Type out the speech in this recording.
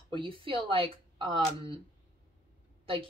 Where you feel like